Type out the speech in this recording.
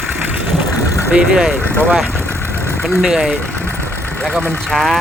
เรื่อยๆ เพราะว่า มันเหนื่อย แล้วก็มันช้า